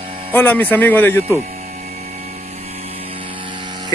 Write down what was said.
Hola mis amigos de YouTube.